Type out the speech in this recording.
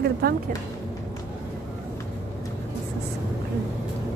Look at the pumpkin. This is so pretty.